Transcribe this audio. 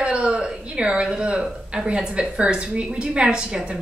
A little apprehensive at first. We do manage to get them.